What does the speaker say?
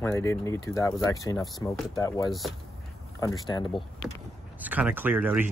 When they didn't need to, that was actually enough smoke that that was understandable. It's kind of cleared out. You